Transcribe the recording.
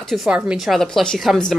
Too far from each other. Plus, she comes to